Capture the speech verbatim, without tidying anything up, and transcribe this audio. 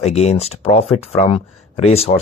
Against profit from racehorse.